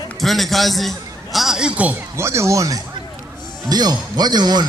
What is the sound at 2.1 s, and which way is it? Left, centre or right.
Speech, right.